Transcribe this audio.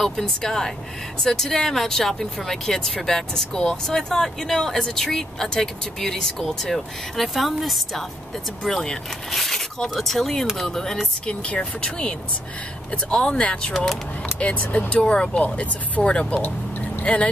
Open sky. So today I'm out shopping for my kids for back to school. So I thought, you know, as a treat, I'll take them to beauty school too. And I found this stuff that's brilliant. It's called Otilium Lulu, and it's skincare for tweens. It's all natural, it's adorable, it's affordable. And I